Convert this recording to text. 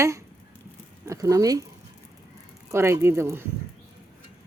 এখন আমি কড়াই দিয়ে দেবো।